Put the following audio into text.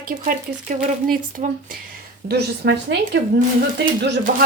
Харківське виробництво. Дуже смачненьке, внутрі дуже багато.